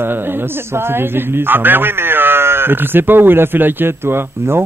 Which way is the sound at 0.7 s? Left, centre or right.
Right.